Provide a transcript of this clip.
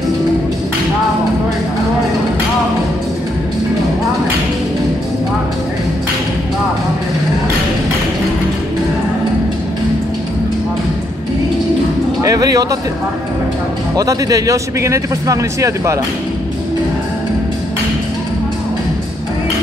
Μπράβο, αυτό είναι, αυτό είναι, μπράβο. Πάμε, πάμε, 6, 7, πάμε. Ευρύ, όταν την τελειώσει πήγαινε έτοιμο στη Μαγνησία την μπάρα.